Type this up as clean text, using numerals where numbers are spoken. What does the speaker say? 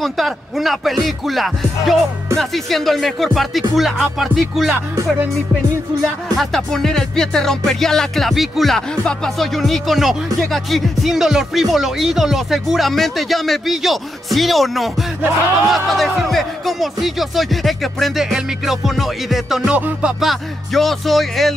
Contar una película. Yo nací siendo el mejor partícula a partícula, pero en mi península hasta poner el pie te rompería la clavícula. Papá, soy un ícono, llega aquí sin dolor frívolo, ídolo. Seguramente ya me vi yo, ¿sí o no? Le falta más para decirme como si yo soy el que prende el micrófono y detonó. Papá, yo soy el